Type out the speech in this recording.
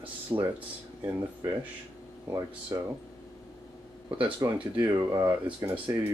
Slits in the fish, like so. What that's going to do is going to save you